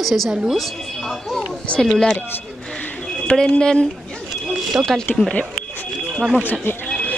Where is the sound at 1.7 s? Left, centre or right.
Left.